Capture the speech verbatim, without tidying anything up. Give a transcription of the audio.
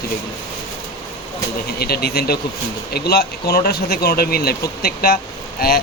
এগুলো। এই দেখেন, এটা ডিজাইনটাও খুব সুন্দর। এগুলো কোনোটার সাথে কোনোটা মিল নাই, প্রত্যেকটা।